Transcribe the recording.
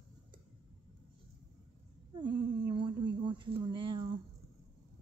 What are we going to do now?